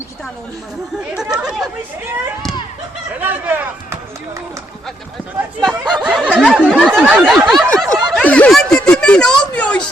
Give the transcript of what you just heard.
İki tane on numara. Helal be. Ben de demeyle olmuyor işte.